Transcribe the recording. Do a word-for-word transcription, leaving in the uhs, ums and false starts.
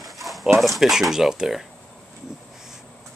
A lot of fishers out there.